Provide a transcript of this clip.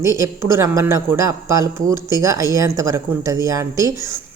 ఎప్పుడు రమ్మన్నా కూడా అప్పాలు పూర్తిగా అయ్యేంత వరకు ఉంటుంది ఆంటీ.